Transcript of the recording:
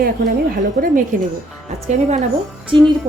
এখন আমি ভালো করে মেখে নেব। আজকে আমি বানাবো চিনির।